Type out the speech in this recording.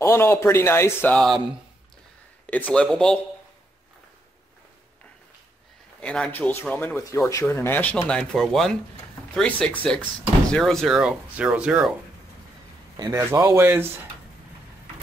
All in all, pretty nice. It's livable. And I'm Jules Roman with Yorkshire International, 941-366-0000. And as always,